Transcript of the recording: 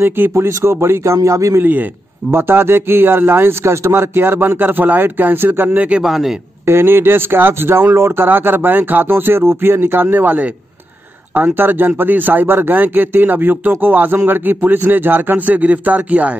की पुलिस को बड़ी कामयाबी मिली है। बता दें कि airlines customer care बनकर फ्लाइट कैंसिल करने के बहाने AnyDesk apps download कराकर बैंक खातों से रुपये निकालने वाले अंतर जनपदी साइबर गैंग के 3 अभियुक्तों को आजमगढ़ की पुलिस ने झारखंड से गिरफ्तार किया है।